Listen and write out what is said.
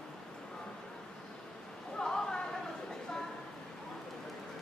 好攞啊嘛，有個紙皮箱。